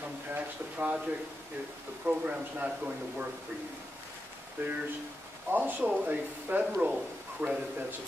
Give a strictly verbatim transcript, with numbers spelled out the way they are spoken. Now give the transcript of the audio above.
Tax, the project, it, the program's not going to work for you. There's also a federal credit that's